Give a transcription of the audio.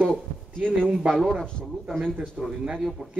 Tiene un valor absolutamente extraordinario porque